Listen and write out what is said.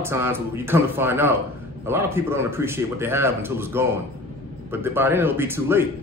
Times when you come to find out, a lot of people don't appreciate what they have until it's gone. But by then it'll be too late.